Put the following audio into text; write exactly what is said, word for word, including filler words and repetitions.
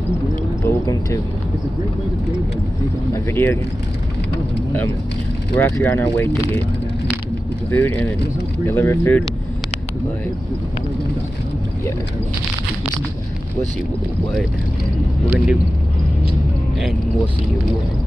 But welcome to my video again. Um, we're actually on our way to get food and then deliver food. But yeah, we'll see what, what we're gonna do, and we'll see what.